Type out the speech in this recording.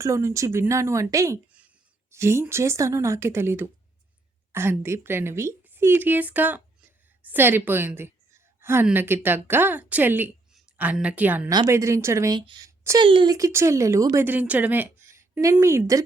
నుంచి విన్నాను అంటే ఏం చేస్తానో నాకే తెలీదు అంది ప్రణవి సీరియస్గా. సరిపోయింది. అన్నకి తగ్గ చెల్లి. అన్నకి అన్న బెదిరించడమే, చెల్లెలికి చెల్లెలు బెదిరించడమే. నేను మీ ఇద్దరికి.